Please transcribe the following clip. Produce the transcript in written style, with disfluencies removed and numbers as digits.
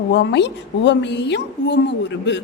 உவமை, உவமேயம், உவம உருபு.